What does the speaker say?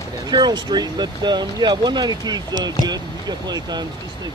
Carroll Street, but yeah, 192 is good. You got plenty of time. Just take.